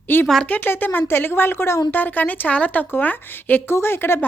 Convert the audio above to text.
ఈ మార్కెట్లో అయితే మన తెలుగు వాళ్ళు కూడా ఉంటారు, కానీ చాలా తక్కువ. ఎక్కువగా ఇక్కడ.